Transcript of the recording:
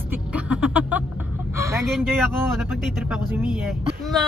Stick ka. Nag-enjoy ako. Napagtitrip ako si Mia eh.